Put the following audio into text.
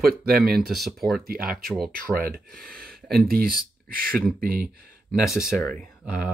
put them in to support the actual tread, and these shouldn't be necessary.